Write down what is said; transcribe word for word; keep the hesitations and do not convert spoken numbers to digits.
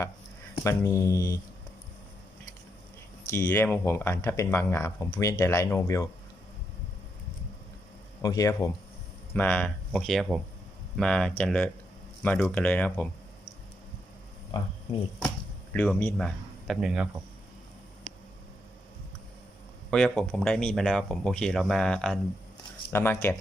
มันมี กี่เล่มของผมอ่านถ้าเป็นมังงะผมผมเห็นแต่ light novel โอเคครับผม มาโอเคครับผม มากันเลย มาดูกันเลยนะครับผม อ่ะมีด ลืมมีดมาแป๊บหนึ่งครับผม โอเคครับผมผมได้มีดมาแล้วครับผมโอเคเรามาอัน เรามาแกะ